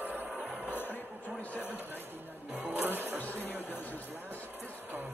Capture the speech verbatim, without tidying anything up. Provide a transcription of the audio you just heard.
On April twenty-seventh, nineteen ninety-four, Arsenio does his last fist bump.